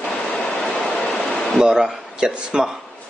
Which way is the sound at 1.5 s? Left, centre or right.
Centre.